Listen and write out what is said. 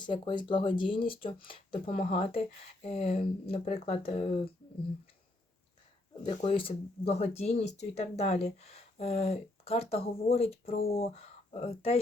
Якоюсь благодійністю, допомагати, наприклад, якоюсь благодійністю і так далі. Карта говорить про те,